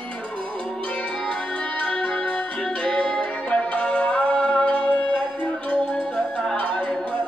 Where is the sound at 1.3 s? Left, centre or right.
Left.